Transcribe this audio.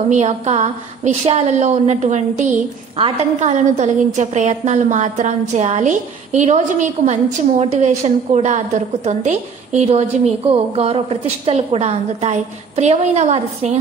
మీ యొక్క విషయాలలో ఉన్నటువంటి ఆటంకాలను తొలగించే ప్రయత్నాలు మాత్రం చేయాలి. ఈరోజు మీకు మంచి మోటివేషన్ కూడా దొరుకుతుంది. ఈరోజు మీకు గౌరవ ప్రతిష్టలు కూడా అందుతాయి. ప్రియమైన వారి స్నేహం.